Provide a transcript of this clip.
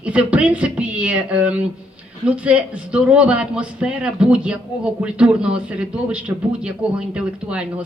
І це, в принципі, ну, це здорова атмосфера будь-якого культурного середовища, будь-якого інтелектуального.